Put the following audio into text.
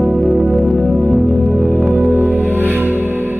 (no speech)